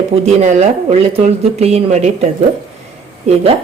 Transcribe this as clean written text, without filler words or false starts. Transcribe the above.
ಪುದೀನ ಎಲ್ಲ ಒಳ್ಳೆ ತೊಳೆದು ಕ್ಲೀನ್ ಮಾಡಿ ಇಟ್ಟದ್ದು. ಈಗ.